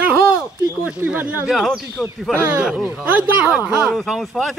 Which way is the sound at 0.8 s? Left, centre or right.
Centre.